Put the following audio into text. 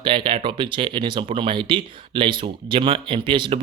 કયા કયા ટોપિક છે એની સંપૂર્ણ માહિતી લઈશું, જેમાં એમપીએચડબલ્યુ.